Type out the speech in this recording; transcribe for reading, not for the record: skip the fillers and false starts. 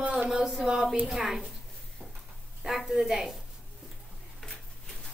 And most of all, be kind. Fact of the day.